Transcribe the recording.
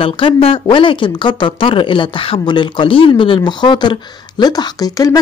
القمة، ولكن قد تضطر إلى تحمل القليل من المخاطر لتحقيق المكسب.